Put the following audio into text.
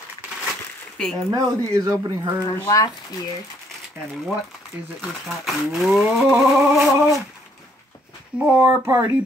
Big. And Melody is opening hers. Last year. And what is it this time? Whoa! More party